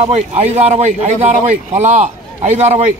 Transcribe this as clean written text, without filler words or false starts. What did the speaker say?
50, 560, 560, పలా 560.